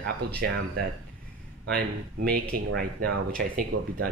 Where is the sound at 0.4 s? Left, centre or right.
Right.